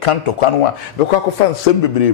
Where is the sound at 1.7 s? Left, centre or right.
Left.